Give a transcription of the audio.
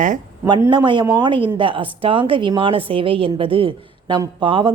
வண்ணமயமான இந்த அஷ்டாங்க விமான சேவை என்பது நம் பாவ.